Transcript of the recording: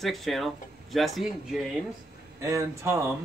Six Channel, Jesse, James, and Tom.